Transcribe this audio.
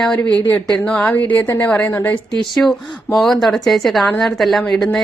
ഞാൻ ഒരു വീഡിയോ ഇട്ടിരുന്നു. ആ വീഡിയോ തന്നെ പറയുന്നുണ്ട്, ടിഷ്യൂ മുഖം തുടച്ചേച്ച് കാണുന്നിടത്തെല്ലാം ഇടുന്ന.